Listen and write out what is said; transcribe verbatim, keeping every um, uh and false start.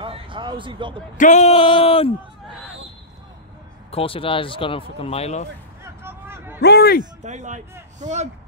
How's he got the... Gone! Of course it has. It's gone a fucking mile off. Rory! Daylight. Go on.